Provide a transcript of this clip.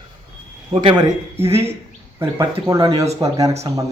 Okay, మరి ఇది మరి పత్తికొండ నియోజకవర్గానికి సంబంధించి.